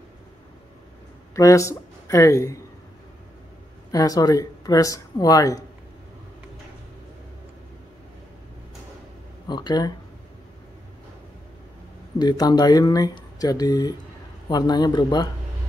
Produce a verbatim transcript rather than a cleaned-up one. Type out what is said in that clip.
Press A. Eh sorry, press Y. Oke. Ditandain nih, jadi warnanya berubah.